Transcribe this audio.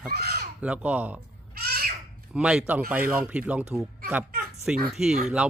ครับ แล้วก็ ไม่ต้องไปลองผิดลองถูกกับสิ่งที่เรา